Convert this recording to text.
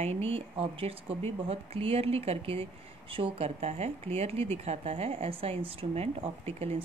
Tiny objects को भी बहुत क्लियरली करके शो करता है, क्लियरली दिखाता है, ऐसा इंस्ट्रूमेंट ऑप्टिकल।